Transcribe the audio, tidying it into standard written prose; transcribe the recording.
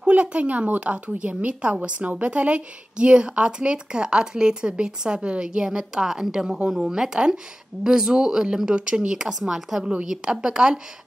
ሁለተኛ መውጣቱ የሚታወስ ነው። በተለይ ይህ አትሌት ከአትሌት ቤተሰብ የመጣ እንደመሆኑ መጠን ብዙ ልምዶችን ይቀስማል ተብሎ ይጠበቃል።